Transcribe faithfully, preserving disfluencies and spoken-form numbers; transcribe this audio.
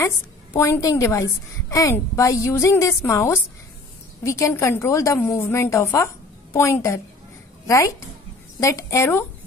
As pointing device, and by using this mouse we can control the movement of a pointer, right? That arrow.